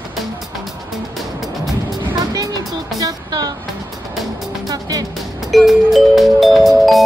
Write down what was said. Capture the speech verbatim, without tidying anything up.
縦に取っちゃった。縦。